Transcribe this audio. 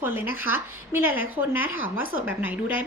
คนเลยนะคะ มีหลาย ๆ คนนะถามว่าโสดแบบไหนดูได้